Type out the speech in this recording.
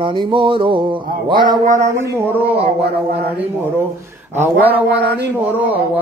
Moro, aguara guarani moro, aguara guarani moro, aguara guarani moro.